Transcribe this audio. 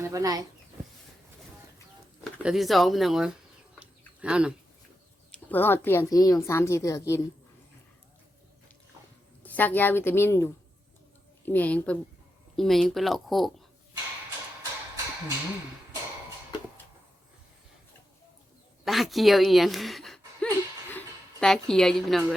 ไม่เป็นไร เทื่อที่สองพี่น้องเอ้ย เอาน่ะ เพื่อฮอดเที่ยงสิอยู่สามสี่เทื่อกิน ซักยาวิตามินอยู่ อีแม่ยังไปเลาะโคก ตาเขียวอีหยัง ตาเขียวอยู่พี่น้องเอ้ย